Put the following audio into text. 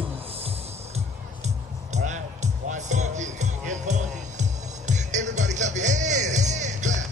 All right, watch funky. Get funky. Everybody clap your hands. Clap.